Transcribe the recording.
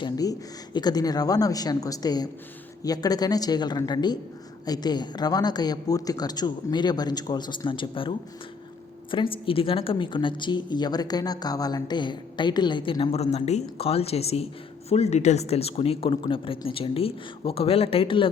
చేయండి. ఇక దీని రవాణా విషయానికి వస్తే ఎక్కడికైనా చేయగలరంటండి. అయితే రవాణాకయ్యే పూర్తి ఖర్చు మీరే భరించుకోవాల్సి వస్తుందని చెప్పారు. ఫ్రెండ్స్, ఇది గనక మీకు నచ్చి ఎవరికైనా కావాలంటే టైటిల్ అయితే నెంబర్ ఉందండి, కాల్ చేసి ఫుల్ డీటెయిల్స్ తెలుసుకుని కొనుక్కునే ప్రయత్నం చేయండి. ఒకవేళ టైటిల్లో